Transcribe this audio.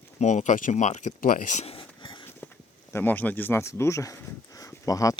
Мовно кажучи, marketplace, де можна дізнатися дуже багато.